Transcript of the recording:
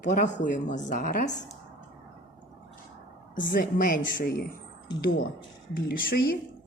Порахуємо зараз з меншої до більшої.